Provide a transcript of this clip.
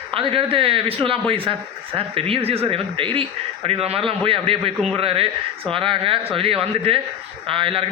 அதுக்கடுத்து விஷ்ணுலாம் போய் sir sir பெரிய விஷயம் சார் எனக்கு டைரி அப்படின்ற மாதிரிலாம் போய் அப்படியே போய் கும்பிட்றாரு. ஸோ வராங்க. ஸோ வெளியே வந்துட்டு எல்லாருக்கும்.